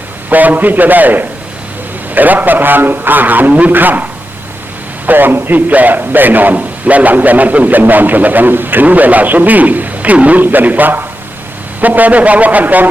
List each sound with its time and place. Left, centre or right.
0.3 s a man's voice: right
5.0 s a man's voice: right